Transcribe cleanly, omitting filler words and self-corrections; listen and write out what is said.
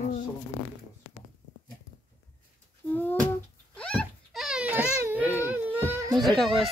Музыка қоя.